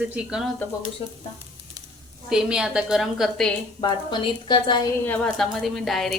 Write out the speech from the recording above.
Chicken होतं, बघू शकता. ते मी आता गरम करते. भात पण इतकाच आहे. या भातामध्ये मी डायरेक्ट.